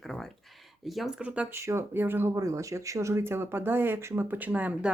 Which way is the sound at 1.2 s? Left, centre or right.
Centre.